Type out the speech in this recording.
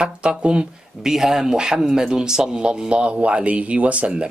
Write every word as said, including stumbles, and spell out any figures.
حقكم بها محمد صلى الله عليه وسلم.